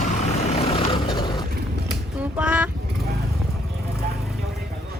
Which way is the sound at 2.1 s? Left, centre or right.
Centre.